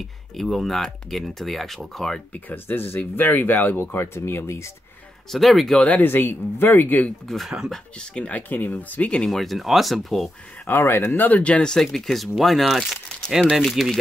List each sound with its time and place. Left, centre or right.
0.4 s speech: centre
2.3 s speech: left
5.3 s speech: centre
5.8 s speech: left
7.2 s speech: centre
8.3 s speech: left
9.3 s speech: centre
10.7 s speech: left; by 13.9 s centre